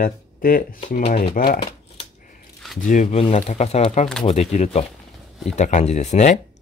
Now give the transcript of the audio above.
やってしまえば、十分な高さが確保できるといった感じですね。